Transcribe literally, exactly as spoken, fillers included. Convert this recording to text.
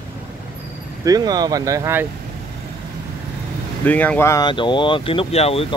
Tuyến vành đai hai đi ngang qua chỗ cái nút giao cái cầu.